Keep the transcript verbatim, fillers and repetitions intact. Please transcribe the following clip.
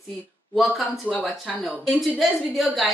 Welcome to our channel. In today's video, guys,